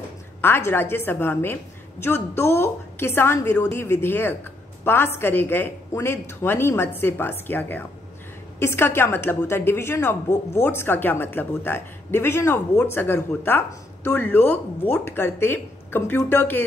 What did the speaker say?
आज राज्यसभा में जो दो किसान विरोधी विधेयक पास करे गए, उन्हें ध्वनि मत से पास किया गया। इसका क्या मतलब होता है? Division of votes का क्या मतलब होता है? Division of votes अगर होता तो लोग वोट करते कंप्यूटर के।